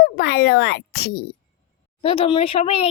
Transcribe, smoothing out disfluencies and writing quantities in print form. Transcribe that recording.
ভালো আছি। তো তোমরা সবাই।